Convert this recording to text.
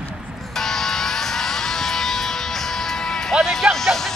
Oh les gars, regardez.